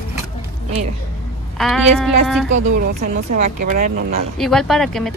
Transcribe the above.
Mira. Y es plástico duro, o sea, no se va a quebrar, no nada. Igual para que me